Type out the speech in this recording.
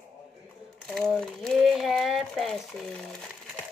और ये है पैसे।